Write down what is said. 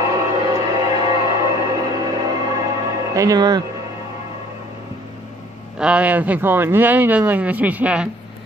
Hey, Denver. Oh, yeah, the cool. This actually does like the mystery shack.